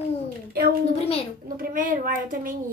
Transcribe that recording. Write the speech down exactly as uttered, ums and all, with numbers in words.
Eu... No primeiro. No primeiro? Ah, eu também.